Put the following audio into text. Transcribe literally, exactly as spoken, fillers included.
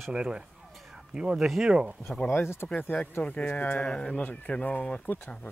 El héroe. You are the hero. ¿Os acordáis de esto que decía Héctor que, eh, no, que no escucha? Pues.